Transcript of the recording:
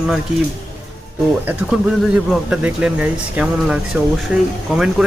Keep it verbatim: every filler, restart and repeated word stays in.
আর কি। তো এতক্ষণ পর্যন্ত যে ব্লগটা দেখলেন গাইস, কেমন লাগছে অবশ্যই কমেন্ট করে।